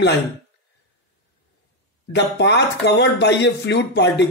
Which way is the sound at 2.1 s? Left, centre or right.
Left.